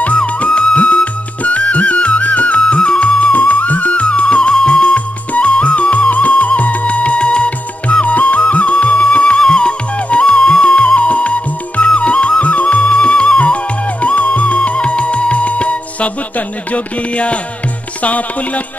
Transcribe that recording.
सब तन जोगिया सांप।